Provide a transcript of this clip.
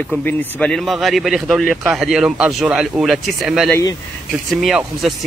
بالنسبة للمغاربة اللي خداو اللقاح ديالهم الجرعة الأولى 9 ملايين 365.